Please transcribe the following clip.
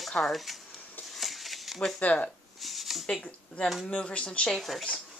Card with the movers and shakers.